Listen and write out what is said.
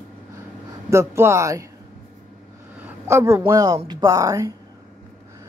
The fly, overwhelmed by.